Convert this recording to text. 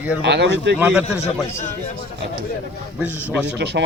আগামীতে mother Teresa পাইছি। আচ্ছা। বিশিষ্ট সমাজসেবক। বিশিষ্ট।